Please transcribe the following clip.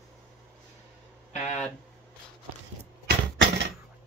Add.